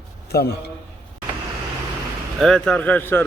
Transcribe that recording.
Tamam. Evet arkadaşlar.